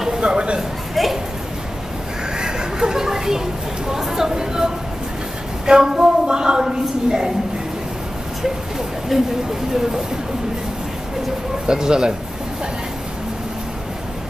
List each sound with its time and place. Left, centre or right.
0.2 s speech: right
0.6 s a sound: centre
2.3 s a sound: centre
5.7 s a woman's voice: centre
9.1 s speech: centre
11.6 s a woman's voice: centre